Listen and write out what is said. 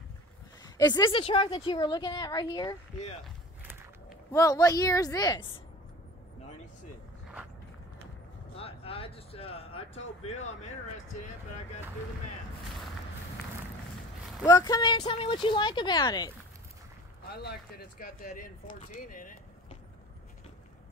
Is this the truck that you were looking at right here? Yeah. Well, what year is this? 96. I told Bill I'm interested in it, but I got to do the math. Well, come here and tell me what you like about it. I like that it's got that N14 in it.